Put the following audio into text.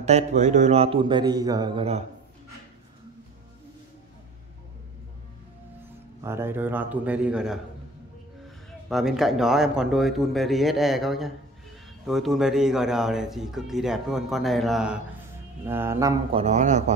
Test với đôi loa Tunberry GR. Và đây đôi loa Tunberry GR. Và bên cạnh đó em còn đôi Tunberry SE các bác nhé. Đôi Tunberry GR này thì cực kỳ đẹp luôn. Con này là năm của nó là khoảng.